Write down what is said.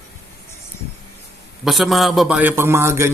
Basta mga kababayan, pag mga ganyan.